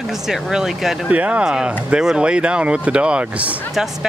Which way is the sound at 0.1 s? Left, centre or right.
Centre.